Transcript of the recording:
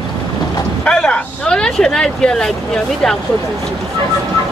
Ella! Na wɔn hwɛ nice girl like me a, me de ankɔ 2 cedis.